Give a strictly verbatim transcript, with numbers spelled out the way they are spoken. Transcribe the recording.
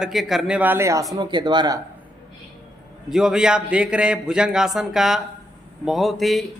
के करने वाले आसनों के द्वारा जो अभी आप देख रहे हैं भुजंग आसन का बहुत ही।